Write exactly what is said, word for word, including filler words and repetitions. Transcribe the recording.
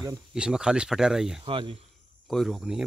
इसमें खालिश फटा रही है। हाँ जी। कोई रोग नहीं है।